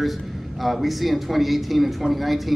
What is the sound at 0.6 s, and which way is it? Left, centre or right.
Speech, centre.